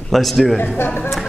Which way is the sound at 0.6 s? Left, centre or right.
Left.